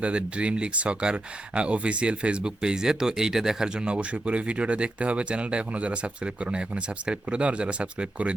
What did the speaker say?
তাদের dream league soccer official Facebook পেজে। তো এইটা দেখার জন্য অবশ্যই পুরো ভিডিওটা দেখতে হবে। চ্যানেলটা এখনও যারা সাবস্ক্রাইব করো না, এখনই সাবস্ক্রাইব করে দাও, আর যারা সাবস্ক্রাইব করে